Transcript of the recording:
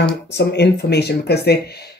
Some information because they